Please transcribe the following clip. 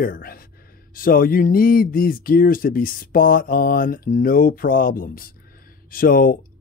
So you need these gears to be spot on, no problems. So